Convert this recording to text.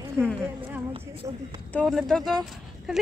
ᱛᱚ ᱱᱤᱛᱚᱜ ᱫᱚ ᱠᱷᱟᱹᱞᱤ।